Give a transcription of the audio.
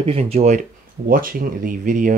Hope you've enjoyed watching the video.